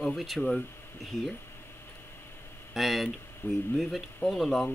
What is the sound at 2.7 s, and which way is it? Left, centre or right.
Speech, centre.